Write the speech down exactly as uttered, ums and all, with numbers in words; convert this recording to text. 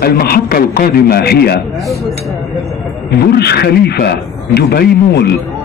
المحطة القادمة هي برج خليفة، دبي مول.